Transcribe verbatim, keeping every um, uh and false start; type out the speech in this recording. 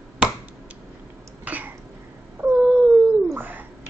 Ooh.